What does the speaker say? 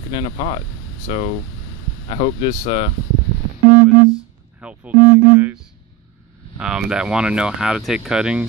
In a pot. So I hope this was helpful to you guys that want to know how to take cuttings.